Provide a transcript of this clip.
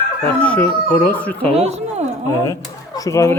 Bak şu horoz, şu tavuk. Horoz mu? He. Şu.